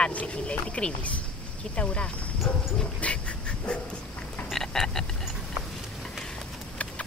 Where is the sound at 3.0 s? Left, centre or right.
Left.